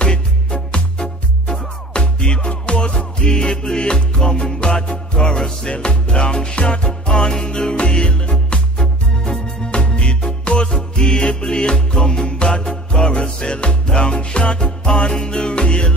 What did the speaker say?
It was Keyblade Combat Carousel, long shot on the rail. It was Keyblade Combat Carousel, long shot on the rail.